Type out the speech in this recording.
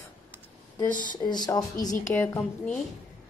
This is of EasyCare company.